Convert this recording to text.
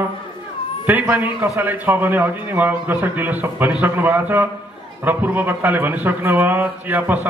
त्यही पनि कसैलाई छ भने अघि नै उहाँ उद्घोषकजीले सब भनिसक्नु भएको छ र पूर्व वक्ताले भनिसक्नु भयो, चिया पसल।